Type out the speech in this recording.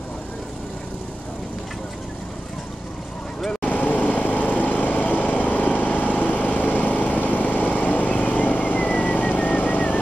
(no speech)